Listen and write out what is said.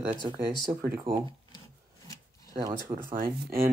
That's okay. Still pretty cool. So that one's cool to find. And